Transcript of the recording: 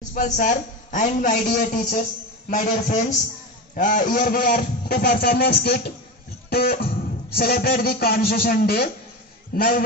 Principal sir and my dear teachers, my dear friends, here we are to perform a skit to celebrate the Constitution Day. Now.